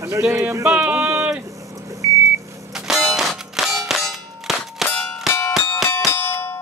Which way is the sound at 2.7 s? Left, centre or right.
Centre.